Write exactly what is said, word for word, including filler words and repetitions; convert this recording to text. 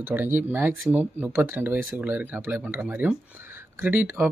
தொடங்கி மேக்ஸிமம் முப்பத்தி ரெண்டு வயசுக்குள்ளே இருக்க அப்ளை பண்ணுற மாதிரியும், கிரெடிட் ஆஃப்.